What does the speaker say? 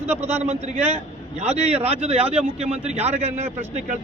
ಪ್ರಧಾನಮಂತ್ರಿಗೆ, ಯಾವುದೇ ರಾಜ್ಯದ ಯಾವುದೇ ಮುಖ್ಯಮಂತ್ರಿಗೆ ಯಾರಿಗ ಪ್ರಶ್ನೆ ಕೇಳ್ತಾರೆ.